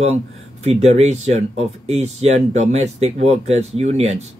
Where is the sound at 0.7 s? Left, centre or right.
Right.